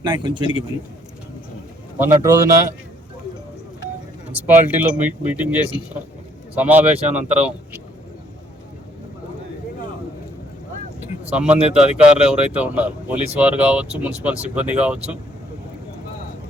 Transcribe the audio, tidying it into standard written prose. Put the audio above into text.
కొంచెం వెనక్కి పని. మొన్నటి రోజున మున్సిపాలిటీలో మీటింగ్ చేసిన సమావేశానంతరం సంబంధిత అధికారులు ఎవరైతే ఉన్నారో, పోలీసు వారు కావచ్చు, మున్సిపల్ సిబ్బంది కావచ్చు,